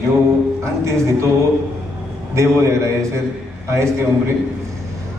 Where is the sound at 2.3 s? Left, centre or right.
Right.